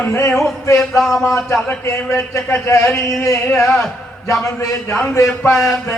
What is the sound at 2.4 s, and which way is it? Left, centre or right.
Speech, left.